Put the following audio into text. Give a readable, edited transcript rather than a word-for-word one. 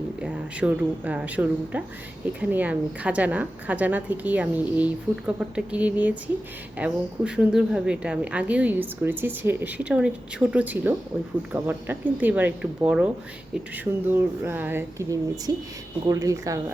শোরুমটা। এখানে আমি খাজানা থেকেই আমি এই ফুড কভারটা কিনে নিয়েছি এবং খুব সুন্দরভাবে এটা আমি আগেও ইউজ করেছি। সেটা অনেক ছোট ছিল ওই ফুড কভারটা, কিন্তু এবার একটু বড়, একটু সুন্দর কিনে নিয়েছি। গোল্ডেন।